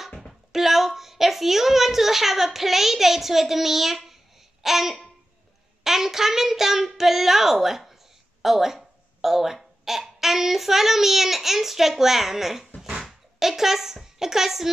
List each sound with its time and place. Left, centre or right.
0.3 s a woman's voice: centre
4.6 s babbling: centre
5.9 s a child's voice: centre